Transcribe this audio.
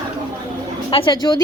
আচ্ছা, যদি।